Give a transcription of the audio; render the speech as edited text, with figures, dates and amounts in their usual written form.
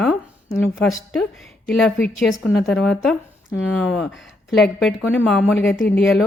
First ఇలా fit చేసుకున్న తర్వాత ఫ్లాగ్ పెట్టుకొని మామూలుగా అయితే ఇండియాలో.